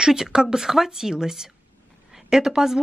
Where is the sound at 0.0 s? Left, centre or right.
Centre.